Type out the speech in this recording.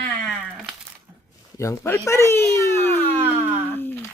양빨빨이.